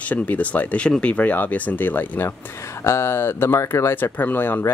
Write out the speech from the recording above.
Shouldn't be this light. They shouldn't be very obvious in daylight, you know. The marker lights are permanently on red.